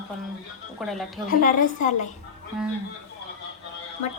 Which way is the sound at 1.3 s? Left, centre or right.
Left.